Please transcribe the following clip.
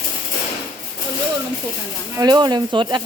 โอริโอนมสดนั่นล่ะ โอริโอนมสด